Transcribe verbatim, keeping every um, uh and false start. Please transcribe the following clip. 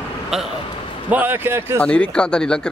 Uh, maar ek ek is Aan hierdie kant, aan die linker.